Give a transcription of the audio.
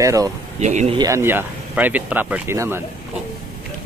Pero yung inihian niya, private property naman. Oh.